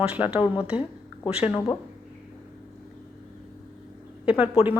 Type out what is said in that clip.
মশলাটা ওর মধ্যে কষে নেব। এবার পরিমাণ।